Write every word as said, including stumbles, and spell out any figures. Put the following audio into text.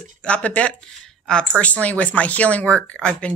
up a bit. Uh, personally, with my healing work, I've been